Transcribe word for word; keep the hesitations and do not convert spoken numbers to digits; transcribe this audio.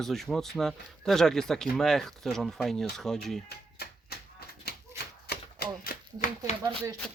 Dość mocne. Też jak jest taki mech, też on fajnie schodzi. O, dziękuję bardzo. Jeszcze.